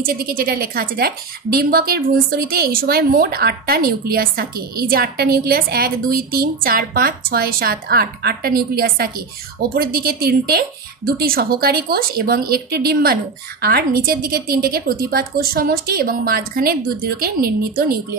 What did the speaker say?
নিচের দিকে যেটা লেখা আছে দেখ, ডিম্বকের ভ্রূণস্তরিতে এই সময় মোট 8টা নিউক্লিয়াস থাকে। এই যে 8টা নিউক্লিয়াস, 1 2 3 4 5 6 7 8, 8টা নিউক্লিয়াস থাকে। ওপরের দিকে 3টে, দুটি সহকারী কোষ এবং একটি ডিম্বাণু, আর নিচের দিকে 3টেকে প্রতিপাদ কোষ সমষ্টি এবং মাঝখানে দুটিকে নির্ণীত নিউক্লিয়াস।